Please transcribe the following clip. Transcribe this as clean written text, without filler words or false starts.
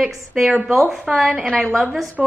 They are both fun and I love the sport.